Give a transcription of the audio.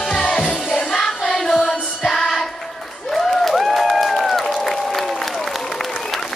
Wir machen uns stark.